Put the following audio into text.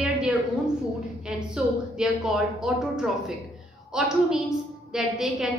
Their own food, and so they are called autotrophic. Auto means that they can